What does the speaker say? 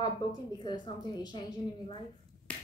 Heartbroken because something is changing in their life.